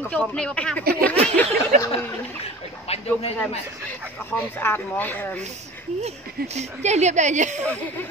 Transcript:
ចូលភ្នែកមកផា បាញ់យកនេះ ក្រហមស្អាតហ្មង ចេះលៀបដែរ។